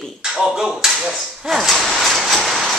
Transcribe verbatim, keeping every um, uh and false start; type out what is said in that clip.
Oh, good one. Yes. Yeah.